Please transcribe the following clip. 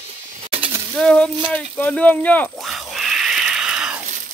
Đây hôm nay có lương nhá.